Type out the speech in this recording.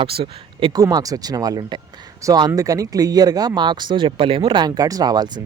ఎక్కువ మార్క్స్ వచ్చిన వాళ్ళు ఉంటాయి. సో అందుకని క్లియర్గా మార్క్స్తో చెప్పలేము, ర్యాంక్ కార్డ్స్ రావాల్సింది.